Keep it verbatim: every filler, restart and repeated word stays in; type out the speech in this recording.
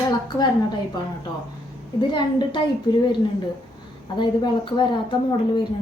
വിളക്ക് വരുന്ന ടൈപ്പാണ് കേട്ടോ. ഇത് രണ്ട് ടൈപ്പിൽ വരുന്നുണ്ട്. അതായത് വിളക്ക് വരാത്ത മോഡൽ വരുന്നുണ്ട്.